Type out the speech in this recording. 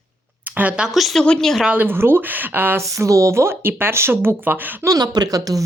Також сьогодні грали в гру слово і перша буква. Ну, наприклад,